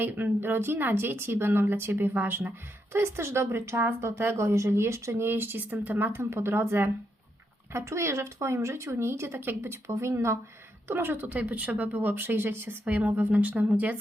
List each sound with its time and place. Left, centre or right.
0.0 s speech: right
7.7 s speech: right
10.8 s speech: right
12.8 s speech: right